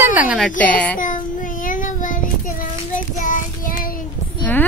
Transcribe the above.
தங்க நட்டேன். ரொம்ப ஜாலியா இருந்துச்சு.